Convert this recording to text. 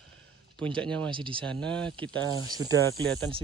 Puncaknya masih di sana, kita sudah kelihatan sih.